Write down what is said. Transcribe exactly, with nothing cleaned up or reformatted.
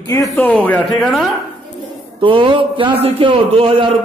इक्कीस सौ हो गया, ठीक है ना। तो क्या सीखे हो, दो हजार।